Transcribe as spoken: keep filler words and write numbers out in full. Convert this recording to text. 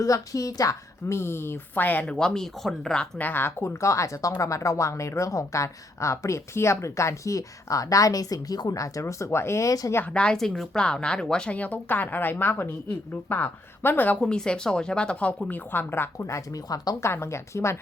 ลือกที่จะมีแฟนหรือว่ามีคนรักนะคะ คุณก็อาจจะต้องระมัดระวังในเรื่องของการเปรียบเทียบหรือการที่ได้ในสิ่งที่คุณอาจจะรู้สึกว่า เอ๊ะ ฉันอยากได้จริงหรือเปล่านะ หรือว่าฉันยังต้องการอะไรมากกว่านี้อีกหรือเปล่า มันเหมือนกับคุณมี safe zone ใช่ป่ะ แต่พอคุณมีความรักคุณอาจจะมีความต้องการบางอย่างที่มัน